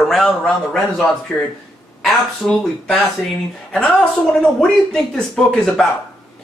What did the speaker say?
Around the Renaissance period. Absolutely fascinating. And I also want to know, what do you think this book is about?